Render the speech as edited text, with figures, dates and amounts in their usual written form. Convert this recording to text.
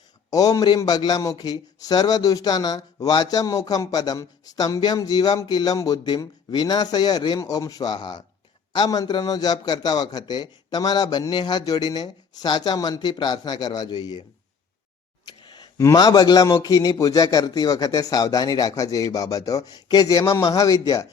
ઓમ રીમ બગલામુખી સર્વદુષ્ટાના વાચમ મુખમ પદમ સ્તંભ્યમ જીવમ કિલમ બુદ્ધિમ વિનાશય રીમ ઓમ સ્વાહા. આ મંત્રનો જપ કરતા વખતે તમારા બંને હાથ જોડીને સાચા મનથી પ્રાર્થના કરવા જોઈએ. મા બગલામુખીની પૂજા કરતી વખતે સાવધાની રાખવા જેવી બાબતો કે જેમાં મહાવિદ્યા.